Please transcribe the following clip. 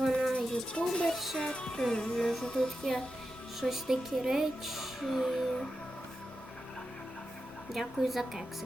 Вона ютуберша. Ну, може, тут є щось такі речі. Дякую за кекси.